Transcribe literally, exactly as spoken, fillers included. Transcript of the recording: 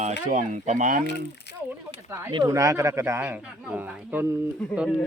ช่วงประมาณ มิถุนากรกฎาคม อ่าต้นต้น